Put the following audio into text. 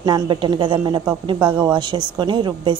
నానబెట్టాను కదా మినపప్పుని బాగా వాష్ చేసుకొని రుబ్బేసి.